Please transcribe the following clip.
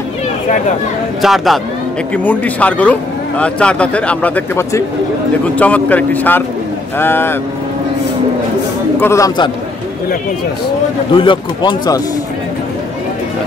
চার দাঁত। একটি মুন্ডি ষাঁড় গরু, চার দাঁতের আমরা দেখতে পাচ্ছি। দেখুন চমৎকার একটি ষাঁড়। কত দাম চান? 2,50,000।